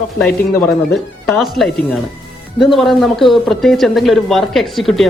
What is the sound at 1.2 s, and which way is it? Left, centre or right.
Speech, centre.